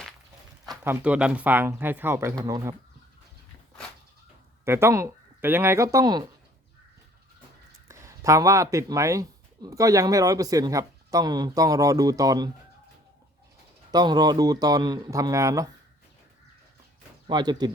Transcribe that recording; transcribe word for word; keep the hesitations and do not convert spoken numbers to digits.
ทำตัวดันฟางให้เข้าไปทางโน้นครับ แต่ต้องแต่ยังไงก็ต้อง ถามว่าติดไหม ก็ยังไม่ร้อยเปอร์เซ็นต์ครับ ต้องต้องรอดูตอน ต้องรอดูตอนทำงานเนาะ ว่าจะติด